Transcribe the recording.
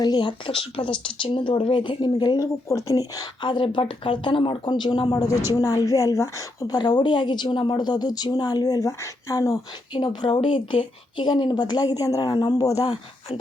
ಅಲ್ಲಿ 10 ಲಕ್ಷ ರೂಪಾಯಿದಷ್ಟು ಚಿನ್ನದ ಒಡವೆ ಇದೆ, ನಿಮಗೆಲ್ಲರಿಗೂ ಕೊಡ್ತೀನಿ. ಆದರೆ ಬಟ್ ಕಳ್ಳತನ ಮಾಡ್ಕೊಂಡು ಜೀವನ ಮಾಡೋದು ಜೀವನ ಅಲ್ವೇ ಅಲ್ವಾ? ಒಬ್ಬ ರೌಡಿಯಾಗಿ ಜೀವನ ಮಾಡೋದು ಅದು ಜೀವನ ಅಲ್ವೇ ಅಲ್ವಾ? ನೀನೊಬ್ಬ ರೌಡಿ ಇದ್ದೆ, ಈಗ ನೀನು ಬದಲಾಗಿದೆ ಅಂದ್ರೆ ನಾನು ನಂಬೋದಾ ಅಂತ.